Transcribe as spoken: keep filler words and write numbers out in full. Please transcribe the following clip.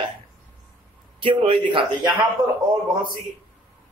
है, केवल वही दिखाते हैं। यहाँ पर और बहुत सी।